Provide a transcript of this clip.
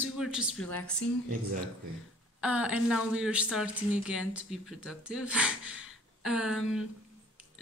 We were just relaxing. Exactly. And now we are starting again to be productive.